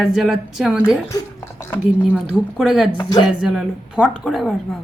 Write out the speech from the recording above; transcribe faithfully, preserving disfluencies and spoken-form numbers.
Gas জ্বালাচ্ছে আমাদের গিন্নিমা, ধূপ করে গ্যাস গ্যাস জ্বালালো ফট করে আবার বাবা।